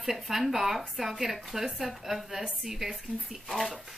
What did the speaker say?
FitFun box. So I'll get a close-up of this so you guys can see all the